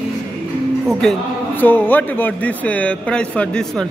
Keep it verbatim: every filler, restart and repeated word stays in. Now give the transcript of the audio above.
Okay, so what about this uh, price for this one?